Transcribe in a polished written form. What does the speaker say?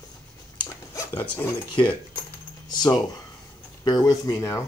That's in the kit. So bear with me now.